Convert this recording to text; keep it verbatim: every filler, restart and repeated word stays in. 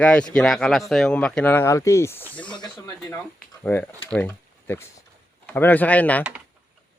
Guys, kinakalas na yung makina ng Altis. Di magaso na ginong? Wait, wait, text. Kami nagsakayan na?